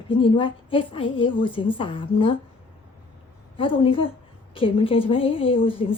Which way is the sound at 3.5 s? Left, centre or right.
Centre.